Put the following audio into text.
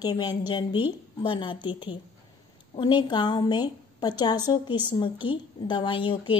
के व्यंजन भी बनाती थी। उन्हें गांव में पचासों किस्म की दवाइयों के।